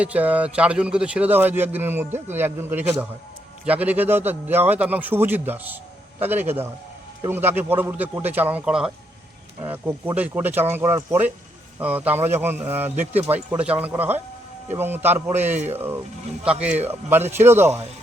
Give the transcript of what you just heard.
চারজনকে তো ছেড়ে দেওয়া হয় দু একদিনের মধ্যে, কিন্তু একজনকে রেখে দেওয়া হয়। যাকে রেখে দেওয়া হয় তার নাম শুভজিৎ দাস, তাকে রেখে দেওয়া হয় এবং তাকে পরবর্তীতে কোর্টে চালান করা হয়। কোর্টে চালান করার পরে তা আমরা যখন দেখতে পাই কোর্টে চালান করা হয় এবং তারপরে তাকে বাড়িতে ছেড়ে দেওয়া হয়।